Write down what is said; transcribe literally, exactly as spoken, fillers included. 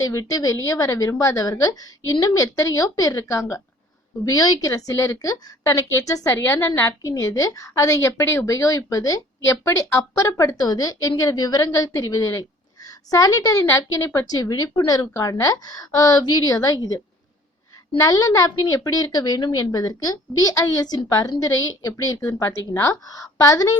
விட்டு வெளியே வர விரும்பாதவர்கள் இன்னும் எத்தனையோ பேர் இருக்காங்க. உபயோகிக்கிற சிலருக்கு தனக்கேற்ற சரியான நாப்கின் எது, அதை எப்படி உபயோகிப்பது, எப்படி அப்புறப்படுத்துவது என்கிற விவரங்கள் தெரிவதில்லை. சானிட்டரி நாப்கினை பற்றிய விழிப்புணர்வுக்கான வீடியோ தான் இது. நல்ல நாப்கின் எப்படி இருக்க வேண்டும் என்பதற்கு பிஐஎஸ்ஸின் பரிந்துரை எப்படி இருக்குதுன்னு பார்த்தீங்கன்னா, பதினைந்து.